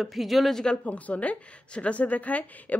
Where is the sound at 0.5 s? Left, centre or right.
Centre.